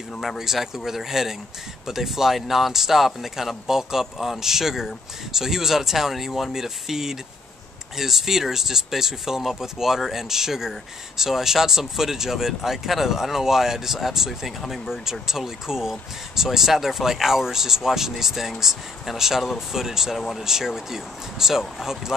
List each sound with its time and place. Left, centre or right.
0.4 s speech: centre
20.2 s speech: centre
20.4 s speech: centre